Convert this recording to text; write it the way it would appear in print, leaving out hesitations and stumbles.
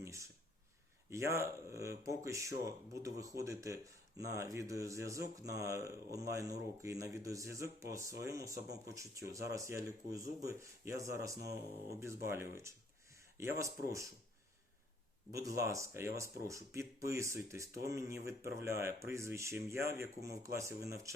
Я поки що буду виходити на відеозв'язок, на онлайн-уроки і на відеозв'язок по своєму самопочуттю. Зараз я лікую зуби, я зараз на обезболюючі. Я вас прошу, будь ласка, я вас прошу, підписуйтесь, хто мені відправляє прізвище, ім'я, в якому в класі ви навчаєтесь.